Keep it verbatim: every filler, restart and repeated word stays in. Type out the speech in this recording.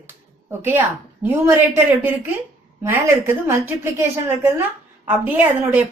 ஓகேயா? நியூமரேட்டர் எப்படி இருக்கு? மேல இருக்குது. மல்டிப்ளிகேஷன் இருக்குதுன்னா அப்படியே அதனுடைய.